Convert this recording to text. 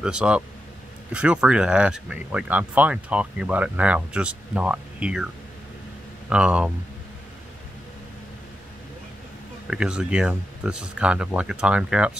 This up, feel free to ask me. Like, I'm fine talking about it now, just not here. Because again, this is kind of like a time capsule.